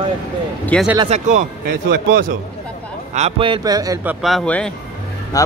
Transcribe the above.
¿Quién se la sacó? Su esposo. El papá. Ah, pues el papá fue. Ah,